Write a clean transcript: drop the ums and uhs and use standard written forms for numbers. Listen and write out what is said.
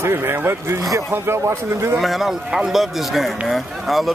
Do, man? What, did you get pumped up watching them do that? Man, I love this game, man. I love.